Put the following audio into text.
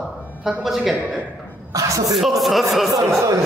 宅間事件のね。あ、そうそうそうそうそう。